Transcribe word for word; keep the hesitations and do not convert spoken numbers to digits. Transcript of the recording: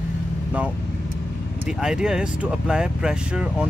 Now the idea is to apply pressure on